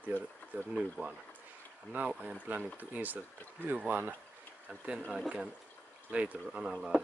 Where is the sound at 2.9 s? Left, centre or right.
Right.